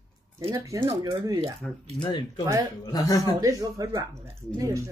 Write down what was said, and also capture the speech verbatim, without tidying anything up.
人家品种就是绿的，那你更吃过了。烤的时候可软乎了，那个是。